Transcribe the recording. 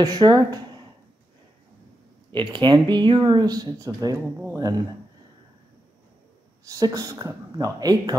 Shirt, it can be yours. It's available in 8